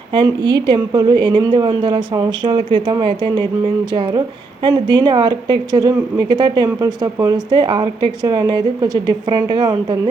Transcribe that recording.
And ఈ temple 800 సంవత్సరాల క్రితం అయితే నిర్మించారు. అండ్ దీని ఆర్కిటెక్చర్ మిగతా టెంపుల్స్తో పోలిస్తే ఆర్కిటెక్చర్ అనేది కొంచెం డిఫరెంట్గా ఉంటుంది.